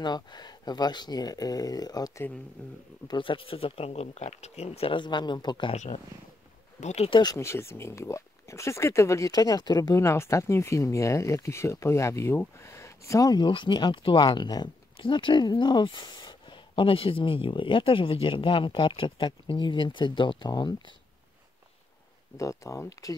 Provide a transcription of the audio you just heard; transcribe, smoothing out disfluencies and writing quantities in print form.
No właśnie o tym bluzeczce z okrągłym karczkiem. Zaraz Wam ją pokażę, bo tu też mi się zmieniło. Wszystkie te wyliczenia, które były na ostatnim filmie, jaki się pojawił, są już nieaktualne. To znaczy, no, one się zmieniły. Ja też wydziergałam karczek tak mniej więcej dotąd, czyli